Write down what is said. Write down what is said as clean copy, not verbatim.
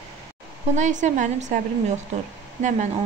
Buna isə mənim səbrim yoxdur. Nə mən.